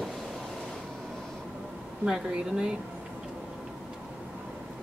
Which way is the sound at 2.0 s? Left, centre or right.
Centre.